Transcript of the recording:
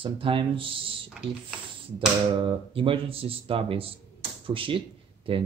Sometimes if the emergency stop is pushed, then